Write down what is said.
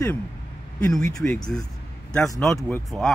In which we exist does not work for us.